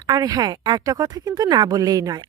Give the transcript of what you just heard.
আর হ্যাঁ, একটা কথা কিন্তু না বললেই নয়।